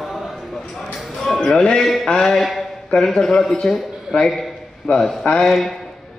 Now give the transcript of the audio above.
Rolling and Karan sir थोड़ा पीछे, right, बस, एंड।